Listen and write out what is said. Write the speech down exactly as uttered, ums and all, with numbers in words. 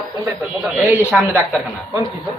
এই যে সামনে ডাক্তারখানা। কোন কি?